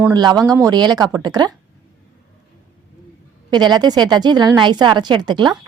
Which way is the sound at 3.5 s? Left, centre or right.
Centre.